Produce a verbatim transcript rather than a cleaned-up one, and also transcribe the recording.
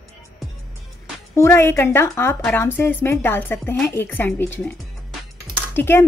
पूरा एक अंडा आप आराम से इसमें डाल सकते हैं एक सैंडविच में, ठीक है।